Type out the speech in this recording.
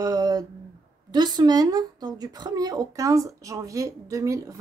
2 semaines, donc du 1er au 15 janvier 2020.